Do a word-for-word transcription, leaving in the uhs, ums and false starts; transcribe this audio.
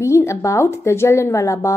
Been about the Jallianwala Bagh.